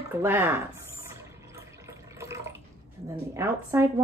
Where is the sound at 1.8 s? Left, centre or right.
Centre.